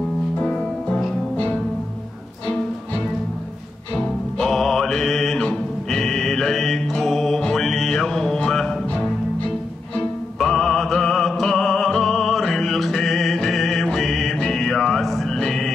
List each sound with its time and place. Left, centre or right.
0.4 s music: centre
4.0 s music: centre
10.4 s music: centre